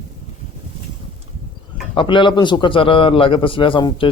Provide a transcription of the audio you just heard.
आपल्याला पण सुका चारा लागत असल्यास आमच्या.